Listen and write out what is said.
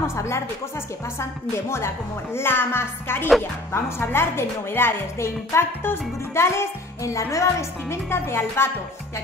Vamos a hablar de cosas que pasan de moda, como la mascarilla. Vamos a hablar de novedades, de impactos brutales en la nueva vestimenta de Albato.